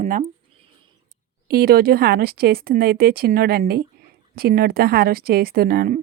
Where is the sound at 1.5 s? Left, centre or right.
Right.